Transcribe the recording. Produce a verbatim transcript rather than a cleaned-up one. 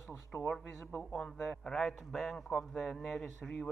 Store visible on the right bank of the Neris River.